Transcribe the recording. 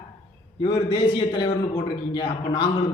இவர் தேசிய தலைவர்னு போட்டிருக்கீங்க, அப்போ நாங்களும்.